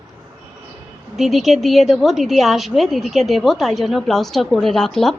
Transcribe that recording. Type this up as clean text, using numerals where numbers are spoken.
দিদিকে দিয়ে দেবো, দিদি আসবে, দিদিকে দেবো, তাই জন্য ব্লাউজটা করে রাখলাম।